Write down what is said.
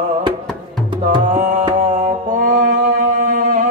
Tapas.